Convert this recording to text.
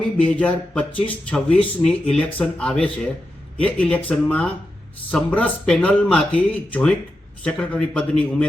2025-26ની election આવે છે, એ ઇલેક્શનમાં સમરસ પેનલમાંથી જોઈન્ટ સેક્રેટરી પદની ઉમેદવાર.